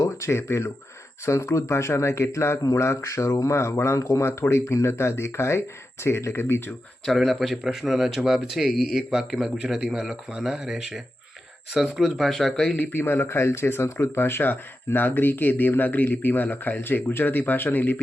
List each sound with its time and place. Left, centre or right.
0.0 s speech: left
2.6 s speech: left
2.8 s speech: left
7.0 s speech: centre
12.7 s speech: left